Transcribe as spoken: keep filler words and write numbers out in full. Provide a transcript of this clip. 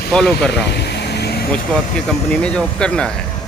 Follow कर रहा हूँ, मुझको आपकी कंपनी में जॉब करना है।